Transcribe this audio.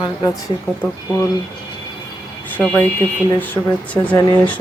আমার গাছে কত ফুল। সবাইকে ফুলের শুভেচ্ছা জানিয়ে।